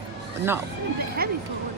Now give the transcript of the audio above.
No. A bit heavy for